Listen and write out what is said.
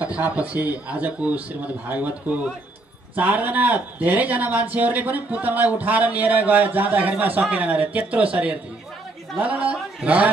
कथापछि आजको श्रीमद् भागवतको चारजना धेरैजना मान्छेहरूले पनि पुतनलाई उठाएर लिएर गए जाँदाखेरिमा सकेनन् अरे, त्यत्रो शरीर थियो। ल ल ल।